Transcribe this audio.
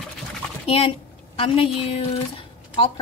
And I'm going to use all